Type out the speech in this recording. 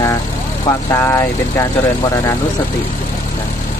ความตายเป็นการเจริญมรณานุสตินะ